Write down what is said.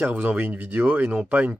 Car vous envoyez une vidéo et non pas une